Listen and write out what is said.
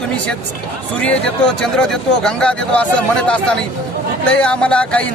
तुम्ही सूर्य देतो, चंद्र देतो, गंगा देतो असं म्हणत असताना कुठलंही आम्हाला काही.